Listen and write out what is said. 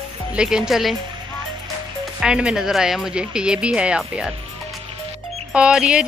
लेकिन चलें एंड में नज़र आया मुझे कि ये भी है यहाँ पे यार। और ये।